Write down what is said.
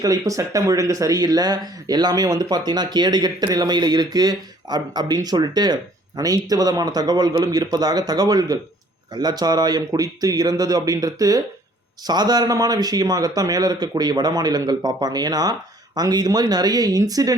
கலைப்பு, சட்டம் ஒழுங்கு சரியில்லை, எல்லாமே வந்து பார்த்தீங்கன்னா கேடுகெட்ட நிலைமையில் இருக்குது அப்படின்னு சொல்லிட்டு அனைத்து விதமான தகவல்களும் இருப்பதாக தகவல்கள். கள்ளச்சாராயம் குடித்து இறந்தது அப்படின்றது சாதாரணமான விஷயமாகத்தான் மேலே இருக்கக்கூடிய வட மாநிலங்கள் பார்ப்பாங்க. ஏன்னா அங்கே இது மாதிரி நிறைய இன்சிடென்ட்.